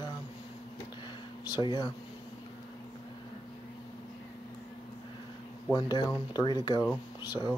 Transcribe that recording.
So yeah. One down, three to go. So.